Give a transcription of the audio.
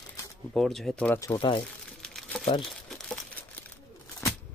Board जो है थोड़ा छोटा है पर।